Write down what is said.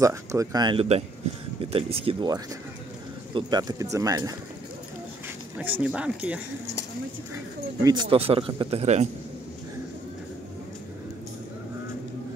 Закликає людей в італійський дворик. Тут п'яте підземелля. Як сніданки є. Від 145 гривень.